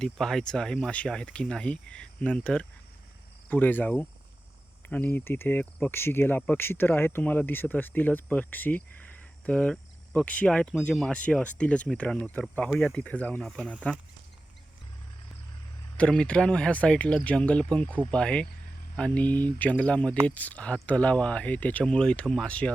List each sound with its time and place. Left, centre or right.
0.0 s speech: centre
3.5 s speech: left
5.0 s speech: left
9.5 s speech: centre
16.0 s speech: centre